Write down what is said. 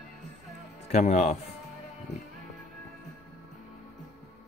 It's coming off.